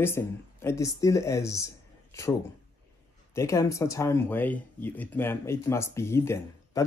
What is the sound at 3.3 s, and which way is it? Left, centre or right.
Speech, centre.